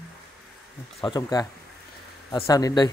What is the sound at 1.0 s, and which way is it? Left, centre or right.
Speech, centre.